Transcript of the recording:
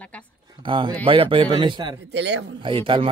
La casa. Ah, va a ir a pedir permiso. El teléfono. Ahí está el